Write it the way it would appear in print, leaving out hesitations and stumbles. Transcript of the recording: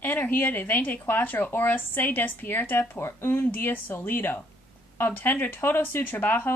Energía de 24 horas se despierta por un día sólido. Obtendrá todo su trabajo.